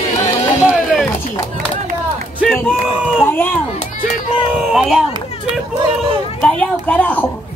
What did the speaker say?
Mundialmente conocida. ¡Callao! ¡Callao! ¡Callao, carajo!